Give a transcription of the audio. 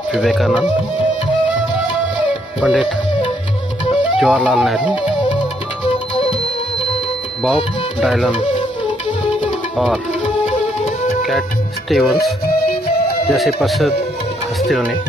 Vivekananda, Pandit Jawaharlal Nehru, Bob Dylan और cat Stevens जैसी प्रसिद्ध हस्तियों ने।